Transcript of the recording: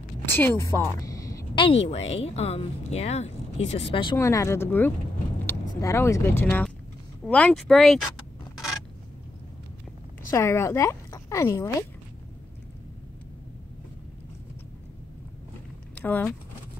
Too far. Anyway, yeah, he's a special one out of the group. Isn't that always good to know? Lunch break! Sorry about that. Anyway. Hello.